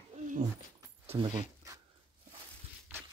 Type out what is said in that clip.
ಚಂದ ಕೊಡು.